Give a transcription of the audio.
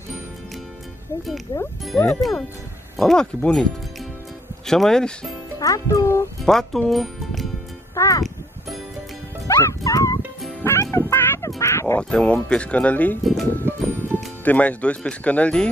É. Olha lá que bonito. Chama eles. Pato. Pato. Pato. Pato, pato, pato. Ó, tem um homem pescando ali. Tem mais dois pescando ali.